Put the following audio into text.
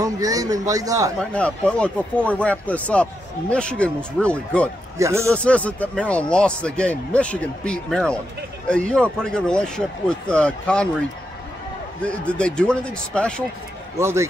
Home game and might not. Might not. But look, before we wrap this up, Michigan was really good. Yes. This isn't that Maryland lost the game. Michigan beat Maryland. You have a pretty good relationship with Conry. Did they do anything special? Well, they